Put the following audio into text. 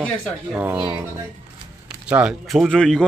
Here, sir. Here. 자, 조조 이거.